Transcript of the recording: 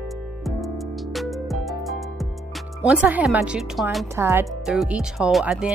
Once I had my jute twine tied through each hole, I then